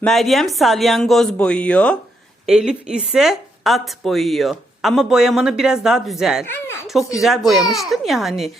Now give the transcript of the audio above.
Meryem salyangoz boyuyor. Elif ise at boyuyor. Ama boyamanı biraz daha düzelt. Çok güzel boyamıştın ya hani.